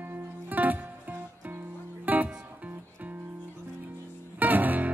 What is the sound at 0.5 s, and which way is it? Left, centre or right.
Music, right.